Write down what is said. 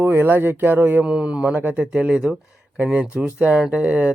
ఎలా చెక్కారో ఏమో మనకైతే తెలీదు. కానీ నేను చూస్తే అంటే.